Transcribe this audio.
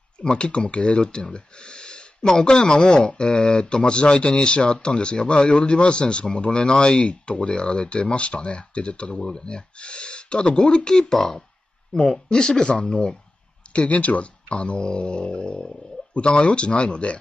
まあ、キックも蹴れるっていうので。まあ、岡山も、町田相手に試合あったんですけど、やっぱりヨルディバイス選手が戻れないところでやられてましたね。出てったところでね。あと、ゴールキーパーも、西部さんの経験値は、疑い余地ないので、